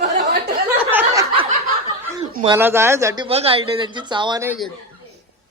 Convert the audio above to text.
मला जायसाठी बघ आयडिया त्यांची, चावा नाही घेत.